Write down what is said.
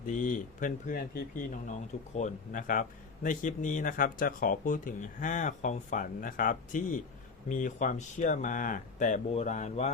ดีเพื่อนๆ พี่ๆ น้องๆ ทุกคนนะครับ ในคลิปนี้นะครับจะขอพูดถึง 5 ความฝันนะครับที่มีความเชื่อมาแต่โบราณว่า